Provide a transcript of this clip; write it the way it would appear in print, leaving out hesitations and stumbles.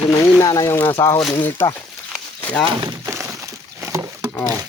Mahina na yung sahod ni Mita. Yan. Oh.